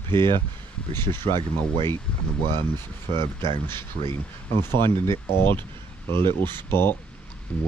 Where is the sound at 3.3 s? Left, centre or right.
Left.